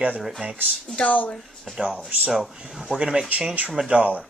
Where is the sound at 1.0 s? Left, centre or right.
Left.